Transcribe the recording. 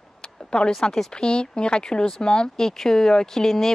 par le Saint-Esprit miraculeusement et qu'il est né.